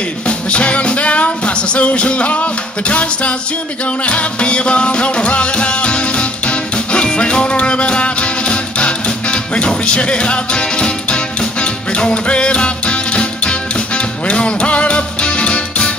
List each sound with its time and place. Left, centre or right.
0.3 s music: left